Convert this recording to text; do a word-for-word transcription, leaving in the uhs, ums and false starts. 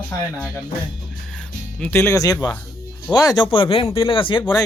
ทายหนากันด้วย มันติดลิขสิทธิ์บ่โอ้ยเจ้าเปิดเพลงมันติดลิขสิทธิ์บ่ได้。